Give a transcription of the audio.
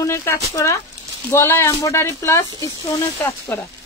কাজ করা, গলায় এমব্রয়ডারি প্লাস স্টোনের কাজ করা।